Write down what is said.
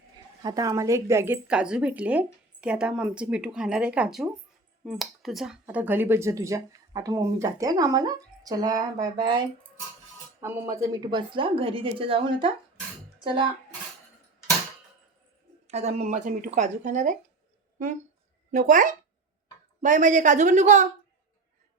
आता आम्हाला एक बॅगेत काजू भेटले, ते आता आमचे मिठू खाणार आहे काजू. तुझा आता गली बस जा तुझ्या. आता मम्मी जाते आहे कामाला. चला, बाय बाय. हा मम्माचा मिठू बसला घरी त्याच्या जाऊन आता. चला, आता मम्माचा मिठू काजू खाणार आहे. नको आहे बाय, माझे काजू पण नको.